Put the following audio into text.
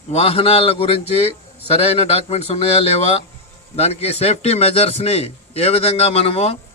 వాహనాల గురించి సరైన డాక్యుమెంట్స్ ఉన్నాయా లేవా, దానికి సేఫ్టీ మెజర్స్ని ఏ విధంగా మనము.